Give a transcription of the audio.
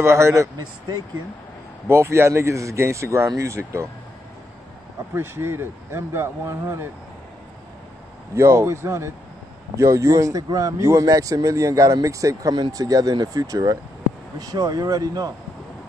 Ever heard of? Mistaken. Both of y'all niggas is gangsta grind music though. Appreciate it. M.100. Yo, always on it. Yo, you and Maximilian got a mixtape coming together in the future, right? For sure, you already know.